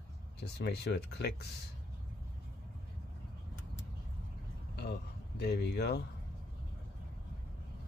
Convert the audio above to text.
Just to make sure it clicks. Oh, there we go.